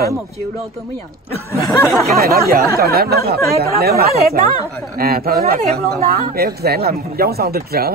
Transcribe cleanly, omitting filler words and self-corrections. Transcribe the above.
1 triệu đô tôi mới nhận. Cái này nói giỡn, còn nếu nói thật, nếu Thiệt, cái đó tôi nói thiệt mà thật sự đó. À thôi, Tôi nói thiệt luôn đó. Nếu sẽ làm dấu son rực rỡ.